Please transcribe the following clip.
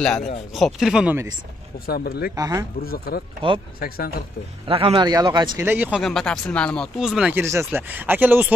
Xo'p, telefon nomeringiz? 91lik 140 80 44. Raqamlarga aloqaga chiqinglar, qolgan batafsil ma'lumotni o'zi bilan kelishasizlar. Akalar, o'z.